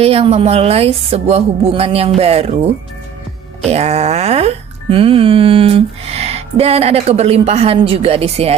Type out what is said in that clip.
Yang memulai sebuah hubungan yang baru, ya. Dan ada keberlimpahan juga di sini.